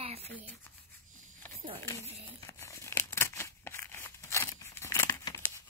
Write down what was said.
There for you. It's not easy.